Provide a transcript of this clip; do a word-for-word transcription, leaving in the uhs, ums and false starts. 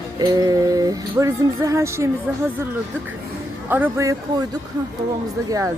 Ee, valizimizi, her şeyimizi hazırladık. Arabaya koyduk. Hah, babamız da geldi.